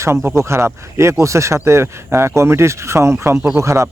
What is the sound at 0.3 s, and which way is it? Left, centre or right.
Speech, right.